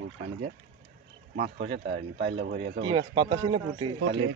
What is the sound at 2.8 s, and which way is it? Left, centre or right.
Speech, centre.